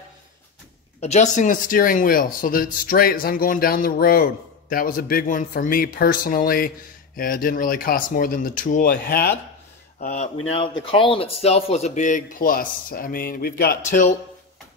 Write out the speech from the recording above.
Adjusting the steering wheel so that it's straight as I'm going down the road. That was a big one for me personally. It didn't really cost more than the tool I had. The column itself was a big plus. I mean, we've got tilt.